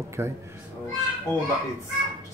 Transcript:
Okay. So all that it's.